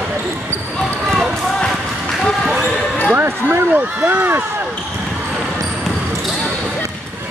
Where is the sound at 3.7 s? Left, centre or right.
Right.